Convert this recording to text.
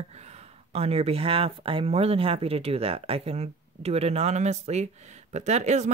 on your behalf, I'm more than happy to do that. I can do it anonymously, but that is my